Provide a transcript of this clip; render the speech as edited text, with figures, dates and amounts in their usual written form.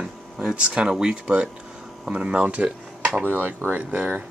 It's kind of weak, but I'm going to mount it probably like right there.